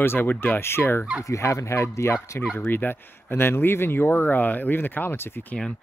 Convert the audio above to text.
I would share if you haven't had the opportunity to read that, and then leave in the comments if you can.